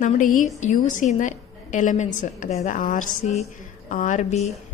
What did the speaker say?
നമ്മുടെ ഈ യൂസ് ചെയ്യുന്ന എലമെൻറ്റ്സ്, അതായത് RC, RB,